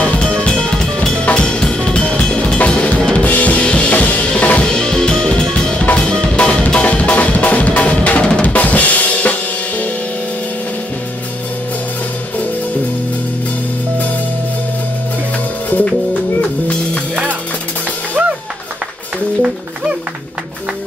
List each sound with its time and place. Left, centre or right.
0.0 s drum kit: centre
5.5 s drum: left
5.9 s music: centre
8.5 s drum kit: left
16.1 s music: left